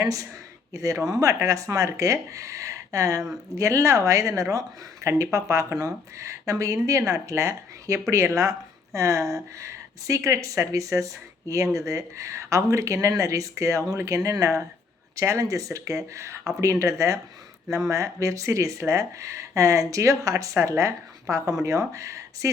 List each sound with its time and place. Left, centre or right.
0.0 s speech: right